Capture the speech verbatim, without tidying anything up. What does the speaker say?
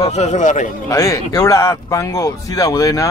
है, एउटा हात बाङ्गो सिधा हुँदैन।